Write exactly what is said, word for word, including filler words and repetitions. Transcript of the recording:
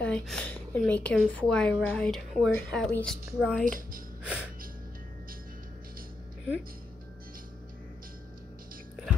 Guy and make him fly ride, or at least ride. Hmm?